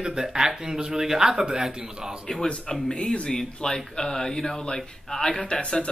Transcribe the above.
That the acting was really good. I thought the acting was awesome. It was amazing. Like, you know, like I got that sense of